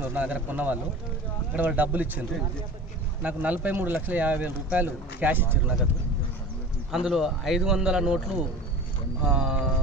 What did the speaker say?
నా దగ్గర కొన్న వాళ్ళు ఇక్కడ వాళ్ళు డబ్బులు ఇచ్చిండ్రు. నాకు 43,50,000 రూపాయలు క్యాష్ ఇచ్చారు నగదు. అందులో 500 నోట్లు.